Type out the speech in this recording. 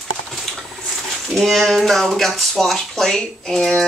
And we got the swash plate, and